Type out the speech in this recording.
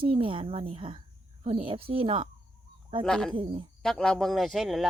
แม่นบ่นี่ค่ะผู้นี้ FC เนาะเราตีถึงนี่ จักเราเบิ่งในเส้นแล้ว